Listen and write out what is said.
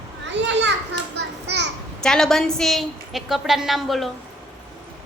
ચાલો બંસી, એક કપડાનું નામ બોલો.